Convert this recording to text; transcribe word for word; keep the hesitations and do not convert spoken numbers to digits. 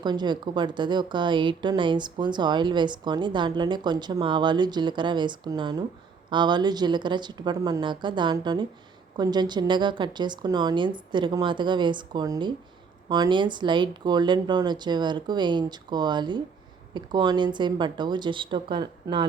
కొంచెం ఎక్కువ పడుతుంది. ఒక eight to nine spoons oil వేసుకొని దాంట్లోనే కొంచెం ఆవాలు, జీలకర్ర వేసుకున్నాను. ఆవాలు, జీలకర్ర చిటపటమన్నాక దాంట్లోనే కొంచెం చిన్నగా కట్ చేసుకున్న ఆనియన్స్ తిరగమాతగా వేసుకోండి. Onions light golden brown వచ్చే వరకు వేయించుకోవాలి. ఎక్కువ ఆనియన్స్ ఏం పట్టవు, జస్ట్ ఒక నాలుగు.